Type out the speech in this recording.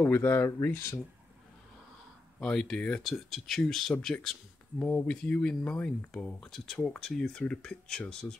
With our recent idea to choose subjects more with you in mind, Borg, to talk to you through the pictures as